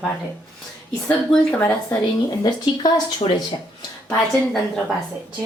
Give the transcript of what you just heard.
માટે. ઈસબગુલ તમારા શરીરની અંદર ચિકાસ છોડે છે પાચન તંત્ર પાસે જે.